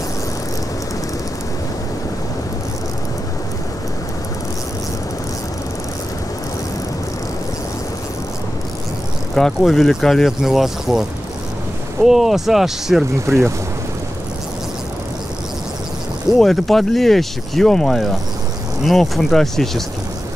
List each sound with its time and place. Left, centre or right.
9.3 s speech: centre
13.3 s speech: right
16.3 s speech: centre